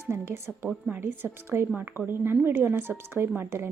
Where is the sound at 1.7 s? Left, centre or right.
Right.